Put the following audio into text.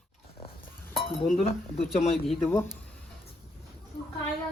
বন্ধুরা, 2 চামচ ঘি দেবো।